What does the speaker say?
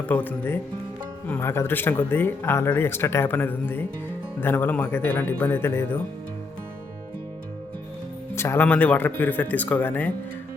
అవుతుంది. మాకు అదృష్టం కొద్దీ already extra tap అనేది ఉంది. దానివల్ల మాకైతే ఎలాంటి ఇబ్బంది అయితే లేదు. చాలామంది వాటర్ ప్యూరిఫైయర్ తీసుకోగానే